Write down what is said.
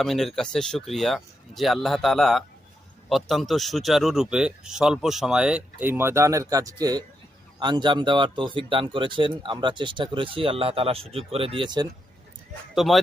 আলামিনের কাছে শুকরিয়া যে আল্লাহ তাআলা অত্যন্ত সুচারুরূপে স্বল্প সময়ে এই ময়দানের কাজকে আঞ্জাম দেওয়ার তৌফিক দান করেছেন। আমরা চেষ্টা করেছি, আল্লাহ তাআলা সুযোগ করে দিয়েছেন। তো।